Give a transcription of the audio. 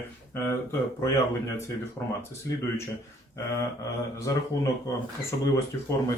Проявлення цієї деформації. Слідуюче, за рахунок особливості форми.